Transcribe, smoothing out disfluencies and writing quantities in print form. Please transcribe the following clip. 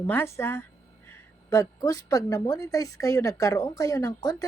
Umasa. Bagkus pag na-monetize kayo, nagkaroon kayo ng content.